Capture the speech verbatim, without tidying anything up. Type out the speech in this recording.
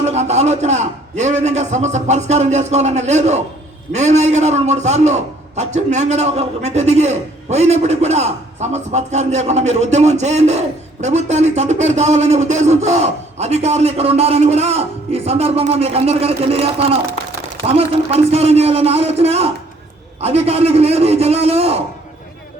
అంత ఆలోచన ఏ విధంగా సమస్య పరిష్కారం చేసుకోవాలనే లేదు. మేమే కూడా రెండు మూడు సార్లు తక్షణం మేము కూడా ఒక ఒక మెట్ట దిగి పోయినప్పటికి కూడా సమస్య పరిష్కారం చేయకుండా మీరు ఉద్యమం చేయండి, ప్రభుత్వానికి చెడ్డ పేరు కావాలనే ఉద్దేశంతో అధికారులు ఇక్కడ ఉండాలని కూడా ఈ సందర్భంగా మీకు అందరికీ తెలియజేస్తాను. సమస్యను పరిష్కారం చేయాలనే ఆలోచన అధికారులకు లేదు ఈ జిల్లాలో.